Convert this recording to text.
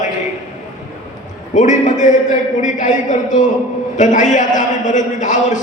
पाहिजे. कोणी मध्ये येत आहे, कोणी काही करतो, तर नाही. आता आम्ही बरेच, मी 10 वर्ष.